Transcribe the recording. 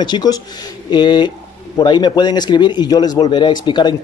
Chicos, por ahí me pueden escribir y yo les volveré a explicar en